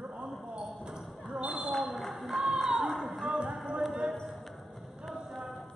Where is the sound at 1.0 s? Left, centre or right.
Centre.